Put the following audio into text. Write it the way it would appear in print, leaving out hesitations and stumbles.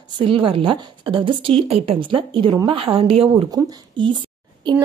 சில்வரில், அதாவது ஸ்டீல் ஐட்டம்ஸில் இது ரொம்ப ஹேண்டியாகவும் இருக்கும், ஈஸி. இந்த.